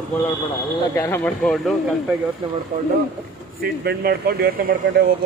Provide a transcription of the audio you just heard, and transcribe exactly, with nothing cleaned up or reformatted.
ಗೋಳಾಡ್ಬೇಡ, ಎಲ್ಲ ಧ್ಯಾನ ಮಾಡ್ಕೊಂಡು ಕರೆಕ್ಟಾಗಿ ಯೋಚನೆ ಮಾಡ್ಕೊಂಡು ಸೀಟ್ ಬೆಂಡ್ ಮಾಡ್ಕೊಂಡು ಯೋಚನೆ ಮಾಡ್ಕೊಂಡೇ ಹೋಗು.